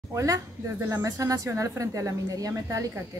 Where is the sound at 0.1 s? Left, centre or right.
Right.